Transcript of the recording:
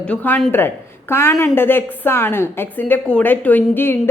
To 100. കാണേണ്ടത് X ആണ്. എക്സിന്റെ കൂടെ 20 ഉണ്ട്.